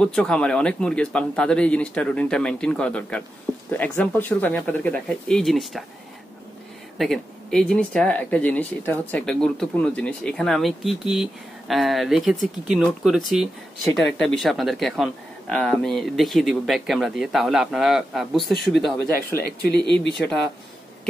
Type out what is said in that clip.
সর্বোচ্চ খামারে অনেক মুরগি পালন, তাদের এই জিনিসটা রুটিনটা মেনটেন করা দরকার। তো এক্সাম্পল স্বরূপ আমি আপনাদেরকে দেখাই এই জিনিসটা। দেখেন, এই জিনিসটা একটা জিনিস, এটা হচ্ছে একটা গুরুত্বপূর্ণ জিনিস। এখানে আমি কি কি রেখেছি, কি কি নোট করেছি, সেটার একটা বিষয় আপনাদেরকে এখন আমি দেখিয়ে দিব ব্যাক ক্যামেরা দিয়ে, তাহলে আপনারা বুঝতে সুবিধা হবে যে অ্যাকচুয়ালি এই বিষয়টা।